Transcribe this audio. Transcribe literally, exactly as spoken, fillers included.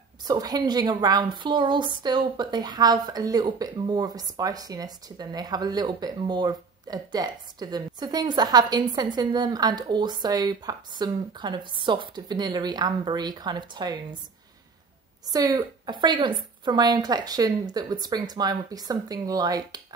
Sort of hinging around floral still, but they have a little bit more of a spiciness to them. They have a little bit more of a depth to them. So things that have incense in them and also perhaps some kind of soft vanilla-y, ambery kind of tones. So a fragrance from my own collection that would spring to mind would be something like